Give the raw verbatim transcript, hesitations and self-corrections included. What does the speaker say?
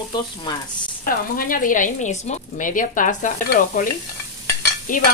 Minutos más. Ahora vamos a añadir ahí mismo media taza de brócoli y vamos.